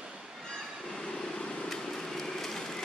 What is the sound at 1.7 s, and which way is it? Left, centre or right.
Vehicle, centre.